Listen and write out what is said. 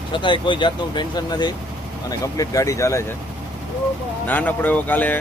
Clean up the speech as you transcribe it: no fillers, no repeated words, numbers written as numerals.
છતાંય કોઈ જાતનું ટેન્શન નથી અને કમ્પ્લીટ ગાડી ચાલે છે. નાનકડો એવો કાલે.